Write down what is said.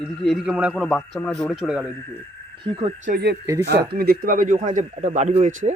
এদিকে মনে হয় কোনো বাচ্চা মনে হয় দৌড়ে চলে গেল এদিকে। ঠিক হচ্ছে ওই যে এদিকটা? তুমি দেখতে পাবে যে ওখানে যে একটা বাড়ি রয়েছে।